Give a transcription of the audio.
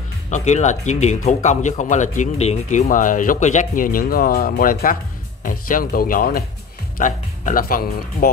Nó kiểu là chuyển điện thủ công chứ không phải là chuyển điện kiểu mà rút cái jack như những model khác. Này, xéo tụ nhỏ này. Đây là phần.